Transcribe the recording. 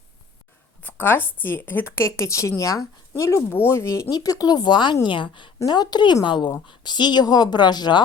В казці гидке киченя ні любові, ні піклування не отримало. Всі його ображали.